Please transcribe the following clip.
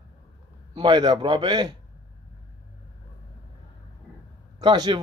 Mai de aproape. Ca și